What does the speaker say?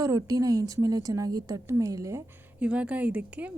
ರೊಟ್ಟಿನ ಹೆಂಚ್ ಮೇಲೆ ಚೆನ್ನಾಗಿ ತಟ್ಟ ಮೇಲೆ ಇವಾಗ ಇದಕ್ಕೆ.